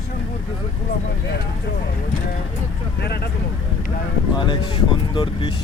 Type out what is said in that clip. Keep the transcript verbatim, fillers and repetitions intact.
অনেক সুন্দর দৃশ্য।